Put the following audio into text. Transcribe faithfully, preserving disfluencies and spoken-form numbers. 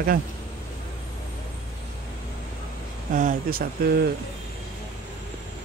Kang. Nah, itu satu.